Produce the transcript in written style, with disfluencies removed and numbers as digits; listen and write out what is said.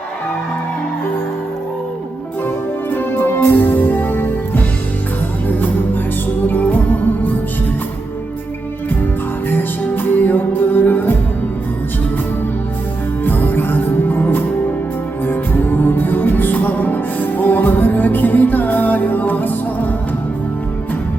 가늠할 수도 없이 바래진 기억들은 오직 너라는 꿈을 꾸면서 오늘을 기다려왔어.